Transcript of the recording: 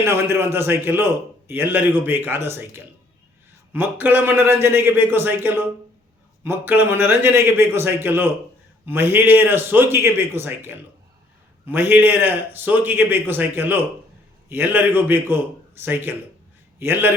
ಹೊಂದಿರುವಂಥ ಸೈಕಲ್ಲು ಎಲ್ಲರಿಗೂ ಬೇಕಾದ ಸೈಕಲ್ಲು. ಮಕ್ಕಳ ಮನರಂಜನೆಗೆ ಬೇಕು ಸೈಕಲ್ಲು, ಮಕ್ಕಳ ಮನರಂಜನೆಗೆ ಬೇಕು ಸೈಕಲ್ಲು, ಮಹಿಳೆಯರ ಸೋಕಿಗೆ ಬೇಕು ಸೈಕಲ್ಲು, ಮಹಿಳೆಯರ ಸೋಕಿಗೆ ಬೇಕು ಸೈಕಲ್ಲು, ಎಲ್ಲರಿಗೂ ಬೇಕು ಸೈಕಲ್ಲು, ಎಲ್ಲರಿಗೂ.